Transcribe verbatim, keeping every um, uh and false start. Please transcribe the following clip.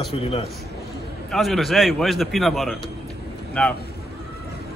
That's really nice. I was gonna say, where's the peanut butter? Now.